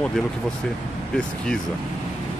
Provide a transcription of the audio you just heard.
Modelo que você pesquisa.